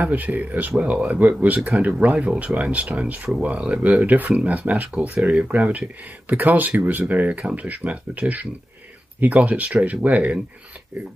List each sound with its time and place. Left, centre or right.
0.0 s speech: right